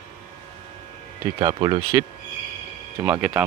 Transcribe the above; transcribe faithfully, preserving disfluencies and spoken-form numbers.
tiga puluh sheet. Cuma kita